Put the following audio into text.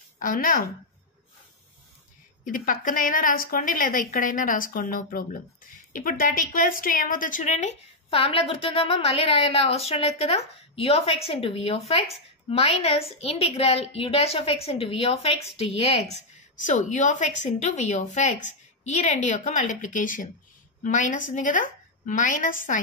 అవునా? ఇది పక్కనైనా రాసుకోండి లేదా ఇక్కడైనా రాసుకోండి, నో ప్రాబ్లం. ఇప్పుడు that equals to ఏమవుతుందో చూడండి. ఫార్ములా గుర్తుందమ్మా, మళ్ళీ రాయాలా అవసరం లేదు కదా. U of x into v of x minus integral u dash of x into v of x dx. So u of x into v of x, ఈ రెండు యొక్క మల్టిప్లికేషన్. మైనస్ ఉంది కదా, మైనస్ సైన్.